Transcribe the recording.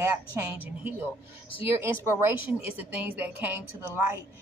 Change, and heal. So your inspiration is the things that came to the light.